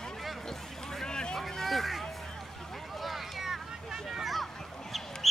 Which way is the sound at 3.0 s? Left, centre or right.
Centre.